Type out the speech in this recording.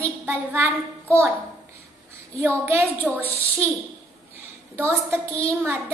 अधिक बलवान कौन? योगेश जोशी। दोस्त की मदद।